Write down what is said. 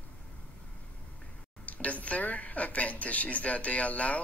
The third advantage is that they allow